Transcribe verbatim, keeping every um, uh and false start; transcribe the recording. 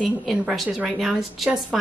In brushes right now is just fine.